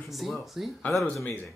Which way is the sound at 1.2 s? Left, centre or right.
Left.